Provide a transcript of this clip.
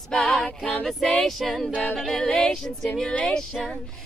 Spark conversation, verbal elation, stimulation.